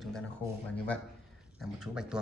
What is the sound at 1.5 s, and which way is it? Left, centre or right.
Speech, centre.